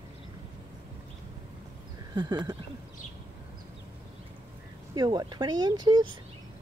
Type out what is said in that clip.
You're what, 20 inches?